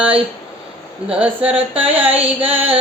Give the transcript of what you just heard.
दशरथ आई ग.